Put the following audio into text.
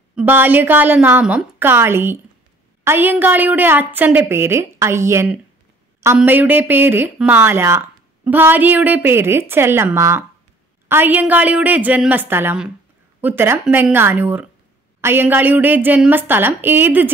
ബാല്യകാല നാമം കാളി. അയ്യങ്കാളിയുടെ അച്ഛന്റെ പേര് അയ്യൻ. അമ്മയുടെ പേര് മാല. ഭാര്യയുടെ പേര് ചെല്ലമ്മ. അയ്യങ്കാളിയുടെ ജന്മസ്ഥലം? ഉത്തരം വെങ്ങാനൂർ. അയ്യങ്കാളിയുടെ ജന്മസ്ഥലം ഏത്